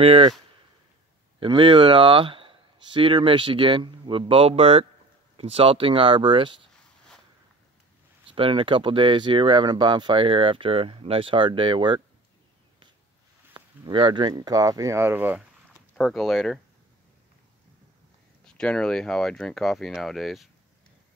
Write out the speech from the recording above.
Here in Leelanau, Cedar, Michigan, with Bo Burke, consulting arborist. Spending a couple days here. We're having a bonfire here after a nice hard day of work. We are drinking coffee out of a percolator. It's generally how I drink coffee nowadays.